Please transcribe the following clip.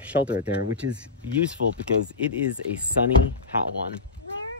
Shelter right there, which is useful because it is a sunny, hot one.